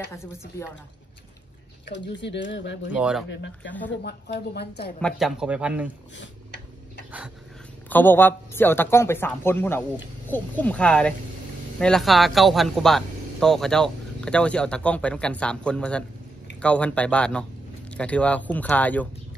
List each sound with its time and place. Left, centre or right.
1.9 s speech: left
2.9 s speech: centre
3.3 s speech: left
5.0 s speech: centre
7.9 s speech: centre